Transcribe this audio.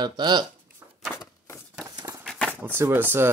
At that. Let's see what it says.